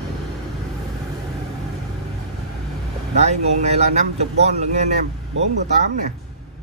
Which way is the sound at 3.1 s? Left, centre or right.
Right.